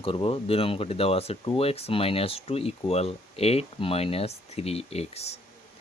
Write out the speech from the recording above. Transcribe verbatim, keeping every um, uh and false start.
করব। দুই অঙ্কটি দেওয়া আছে two x minus two equal eight minus three x।